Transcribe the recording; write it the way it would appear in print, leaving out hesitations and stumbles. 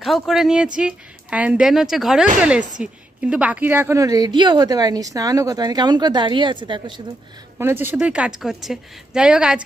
দেখাও করে নিয়েছি, অ্যান্ড then হচ্ছে ঘরেও চলে এসেছি, কিন্তু বাকিরা এখনও রেডিও হতে পারেনি, স্নানও করতে পারেনি। কেমন করে দাঁড়িয়ে আছে দেখো, শুধু মনে হচ্ছে শুধুই কাজ করছে। যাই হোক, আজ।